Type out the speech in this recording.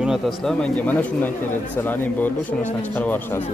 Jo'natasizlar, menga mana shundan kerak desalaring bo'ldi, o'sha narsani chiqarib yuborishadi.